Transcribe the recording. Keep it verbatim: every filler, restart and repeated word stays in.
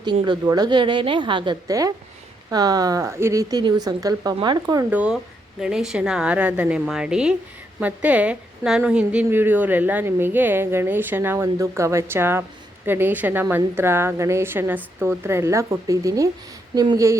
ತಿಂಗಳದೊಳಗಡೆನೇ ಆಗತ್ತೆ. ಈ ರೀತಿ ನೀವು ಸಂಕಲ್ಪ ಮಾಡಿಕೊಂಡು ಗಣೇಶನ ಆರಾಧನೆ ಮಾಡಿ. ಮತ್ತು ನಾನು ಹಿಂದಿನ ವಿಡಿಯೋಲೆಲ್ಲ ನಿಮಗೆ ಗಣೇಶನ ಒಂದು ಕವಚ, ಗಣೇಶನ ಮಂತ್ರ, ಗಣೇಶನ ಸ್ತೋತ್ರ ಎಲ್ಲ ಕೊಟ್ಟಿದ್ದೀನಿ ನಿಮಗೆ.